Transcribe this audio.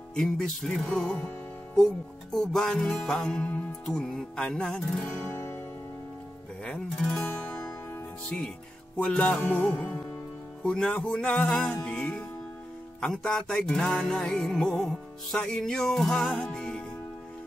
Imbis libro ug uban pang tun-anan. Then C. Wala mo huna-huna di ang tatay nanay mo sa inyo hadi.